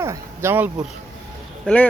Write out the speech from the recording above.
জামালপুর। তাহলে।